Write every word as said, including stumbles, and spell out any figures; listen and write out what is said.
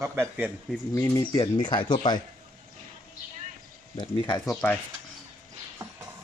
ครับแบตเปลี่ยนมีมีมีเปลี่ยนมีขายทั่วไป แบตมีขายทั่วไป